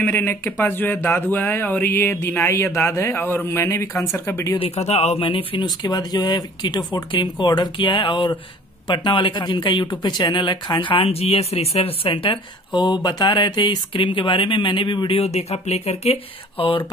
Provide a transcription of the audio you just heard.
मेरे नेक के पास जो है दाद हुआ है और ये दिनाई या दाद है। और मैंने भी खान सर का वीडियो देखा था और मैंने फिर उसके बाद जो है कीटोफोर्ट क्रीम को ऑर्डर किया है। और पटना वाले का जिनका यूट्यूब पे चैनल है खान GS research centre, वो बता रहे थे इस क्रीम के बारे में। मैंने भी वीडियो देखा प्ले करके और।